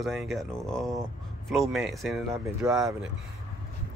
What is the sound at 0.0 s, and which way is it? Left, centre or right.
Speech, centre.